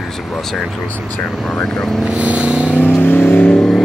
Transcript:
Of Los Angeles and Santa Monica.